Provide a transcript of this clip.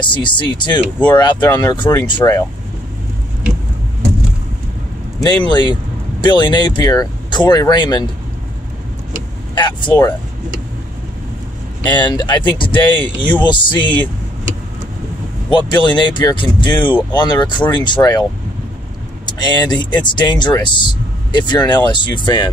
SEC too, who are out there on the recruiting trail. Namely, Billy Napier, Corey Raymond at Florida. And I think today you will see what Billy Napier can do on the recruiting trail. And it's dangerous if you're an LSU fan.